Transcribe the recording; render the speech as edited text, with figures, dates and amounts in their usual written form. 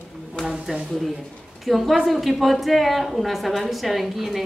Unamtangulia. Kiongozi ukipotea unasababisha wengine.